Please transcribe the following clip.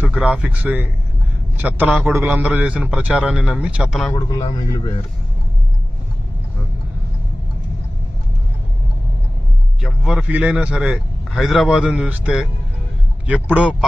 Graphics చెత్తనా కొడుకులందరూ చేసిన ప్రచారాన్ని నమ్మి చెత్తనా కొడుకుల్లా మిగిలిపోయారు. ఎవ్వరు ఫీల్ అయినా సరే హైదరాబాద్ని చూస్తే ఎప్పుడో.